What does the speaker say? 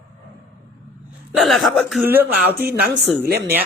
นั่นแหละครับก็คือเรื่องราวที่หนังสือเล่มนี้